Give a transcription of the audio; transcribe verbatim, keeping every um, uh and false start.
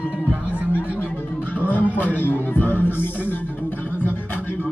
Empire Universe.